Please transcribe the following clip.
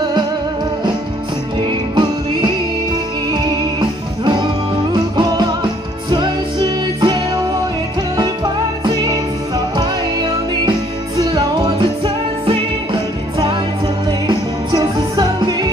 形影不离。如果全世界我也可以放弃，至少还有你知道我的真心，而你在这里就是生命。